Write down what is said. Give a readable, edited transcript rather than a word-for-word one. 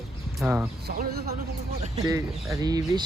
हाँ। सामने सामने फोकस मार। ते अरे।